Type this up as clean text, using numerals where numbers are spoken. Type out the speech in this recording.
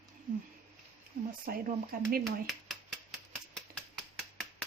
เอามาใส่รวมกันนิดหน่อย